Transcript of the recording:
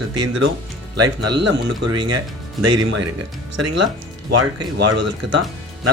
தீர்ந்துடும். Life நல்லா முன்னுக்கு வருவீங்க. தைரியமாக இருங்க. சரிங்களா? வாழ்க்கை வாழ்வதற்கு தான்.